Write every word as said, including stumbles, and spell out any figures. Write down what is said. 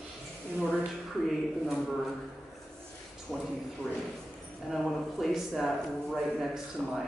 in order to create the number twenty-three. And I want to place that right next to my